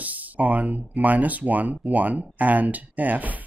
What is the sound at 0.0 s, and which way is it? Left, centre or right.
Speech, right.